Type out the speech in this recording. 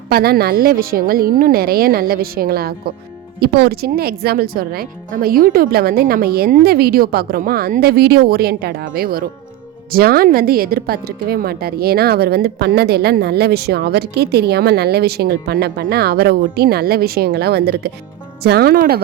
அப்போ தான் நல்ல விஷயங்கள் இன்னும் நிறைய நல்ல விஷயங்களாக இருக்கும். இப்போ ஒரு சின்ன எக்ஸாம்பிள் சொல்கிறேன். நம்ம யூடியூப்பில் வந்து நம்ம எந்த வீடியோ பார்க்குறோமோ அந்த வீடியோ ஓரியன்டாகவே வரும். ஜான் வந்து எதிர்பார்த்துருக்கவே மாட்டார். ஏன்னா அவர் வந்து பண்ணதெல்லாம் நல்ல விஷயம். அவருக்கே தெரியாமல் நல்ல விஷயங்கள் பண்ண பண்ண அவரை ஒட்டி நல்ல விஷயங்களாக வந்திருக்கு. ஜானோட.